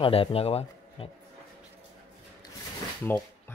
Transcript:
Là đẹp nha các bác. Đấy. Một.